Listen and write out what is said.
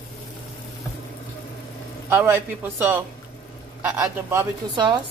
All right, people, so I add the barbecue sauce.